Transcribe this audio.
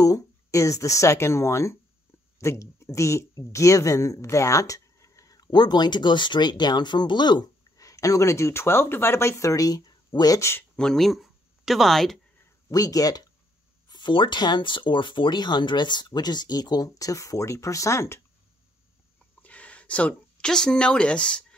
Is the second one, the given that. We're going to go straight down from blue. And we're going to do 12 divided by 30, which, when we divide, we get 4 tenths or 40 hundredths, which is equal to 40%. So just notice